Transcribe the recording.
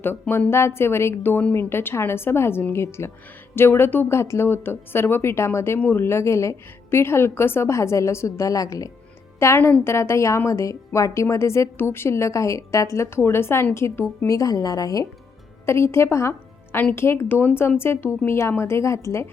मंद आचेवर 1-2 मिनटं छान असं भाजून घेतलं. जेवढं तूप घातलं होतं सर्व पिठामध्ये मुरलं गेले. पीठ हलकंसं भाजायलासुद्धा लागले. त्यानंतर आता यामध्ये वाटीमध्ये जे तूप शिल्लक आहे त्यातलं थोडंसं आणखी तूप मी घालणार आहे. तर इथे पहा, आणखी 1-2 चमचे तूप मी यामध्ये घातले.